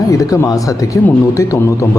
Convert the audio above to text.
இதுக்கு மாதத்துக்கு 399.